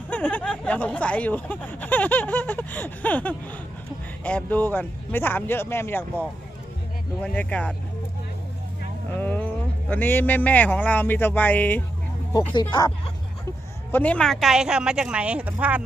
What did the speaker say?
ยังสงสัยอยู่ แอบดูก่อน ไม่ถามเยอะแม่ไม่อยากบอก ดูบรรยากาศ เออ ตอนนี้แม่ๆของเรามีแต่วัย60 up คนนี้มาไกลค่ะ มาจากไหนสัมภาษณ์